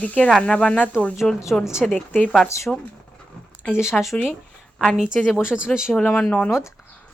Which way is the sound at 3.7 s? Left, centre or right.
Centre.